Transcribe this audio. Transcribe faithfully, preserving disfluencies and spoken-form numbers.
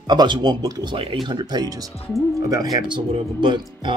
I bought you one book that was like eight hundred pages about habits or whatever. But uh,